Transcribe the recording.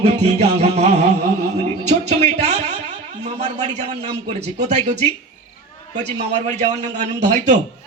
আমার। ছোট্ট মেয়েটা মামার বাড়ি যাওয়ার নাম করেছে। কোথায় কচি? কচি মামার বাড়ি যাওয়ার নাম আনন্দ হয় তো?